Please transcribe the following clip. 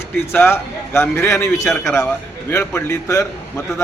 गोष्टीचा गांभीर्याने विचार करावा. वेळ पडली तर मतदार.